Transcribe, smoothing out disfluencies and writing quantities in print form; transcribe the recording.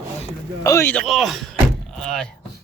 Uy, nako! Ay.